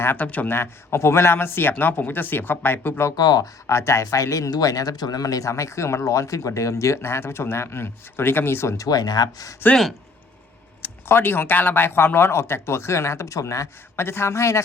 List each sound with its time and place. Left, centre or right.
0.0 s a man's voice: left
0.3 s speech: left
0.5 s a man's voice: left
3.1 s speech: left
3.7 s speech: left
8.8 s speech: left
11.1 s speech: left